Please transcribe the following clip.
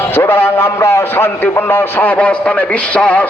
সুতরাং আমরা শান্তিপূর্ণ সহাবস্থানে বিশ্বাস।